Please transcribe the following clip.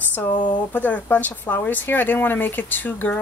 So I put a bunch of flowers here. I didn't want to make it too girly.